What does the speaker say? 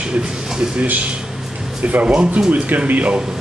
It is, if I want to, it can be open.